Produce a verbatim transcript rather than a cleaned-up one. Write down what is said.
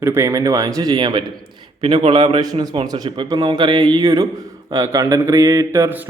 ഒരു പേയ്മെൻറ്റ് വാങ്ങിച്ച് ചെയ്യാൻ പറ്റും. പിന്നെ കൊളാബറേഷനും സ്പോൺസർഷിപ്പ്. ഇപ്പം നമുക്കറിയാം, ഈ ഒരു കണ്ടന്റ് ക്രിയേറ്റർ.